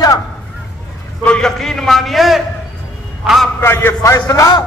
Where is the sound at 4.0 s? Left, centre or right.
Left.